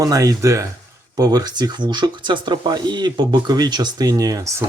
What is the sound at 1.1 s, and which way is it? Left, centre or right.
Speech, right.